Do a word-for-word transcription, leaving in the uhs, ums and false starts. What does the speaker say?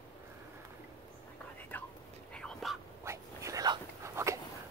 D'accord, et en bas. Oui, il est là. Ok.